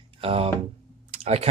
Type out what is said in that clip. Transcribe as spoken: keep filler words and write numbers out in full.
Um, I kind